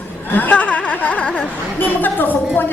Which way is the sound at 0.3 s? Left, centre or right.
Left.